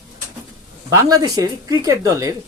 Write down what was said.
বাংলাদেশের ক্রিকেট দলের।